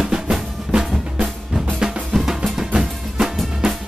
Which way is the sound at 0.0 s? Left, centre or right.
Centre.